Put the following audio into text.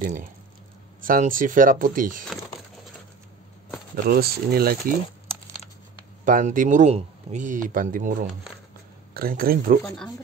Ini Sansevieria putih. Terus ini lagi Bantimurung. Wih, Bantimurung. Keren-keren, bro.